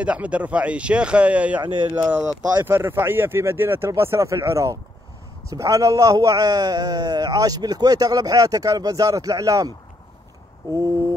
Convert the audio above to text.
أحمد الرفاعي، شيخ يعني الطائفة الرفاعية في مدينة البصرة في العراق. سبحان الله، هو عاش بالكويت أغلب حياته، كان بوزارة الإعلام.